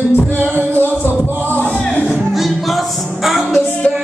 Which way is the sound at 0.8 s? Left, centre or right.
Left.